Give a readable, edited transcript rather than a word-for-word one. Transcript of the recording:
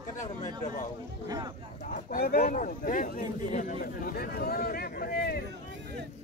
କେତେ ମ୍ୟାଚ୍ ଦେବା?